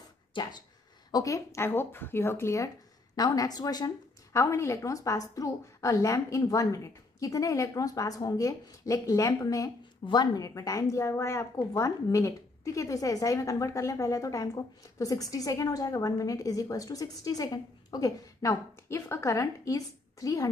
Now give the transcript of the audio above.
charge. Okay, I hope you have clear. Now next question, how many electrons pass through a lamp in 1 minute? कितने electrons pass होंगे lamp में 1 minute में? Time दिया हुआ है आपको 1 minute, ठीक है। तो इसे एसआई में कन्वर्ट कर लें पहले तो टाइम को, तो 60 सेकेंड हो जाएगा। 1 minute is equal to 60 second. Okay, now if a current is 300